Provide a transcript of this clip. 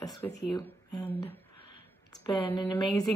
This with you, and it's been an amazing